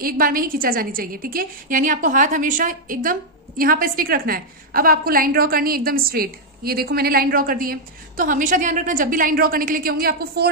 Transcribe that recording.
एक बार में ही खींचा जानी चाहिए, ठीक है। यानी आपको हाथ हमेशा एकदम यहाँ पर स्टिक रखना है। अब आपको लाइन ड्रॉ करनी है एकदम स्ट्रेट। ये देखो मैंने लाइन ड्रॉ कर दी है। तो हमेशा ध्यान रखना, जब भी लाइन ड्रॉ करने के लिए कहूंगी आपको 4